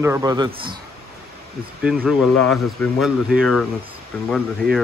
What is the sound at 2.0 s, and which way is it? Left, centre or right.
Speech, centre.